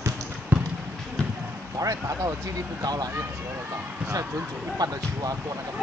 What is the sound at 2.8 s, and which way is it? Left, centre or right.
Speech, right.